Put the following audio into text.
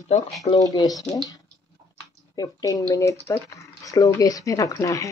तक slow gas में 15 minute तक स्लो गैस में रखना है।